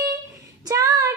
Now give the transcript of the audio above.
चाट।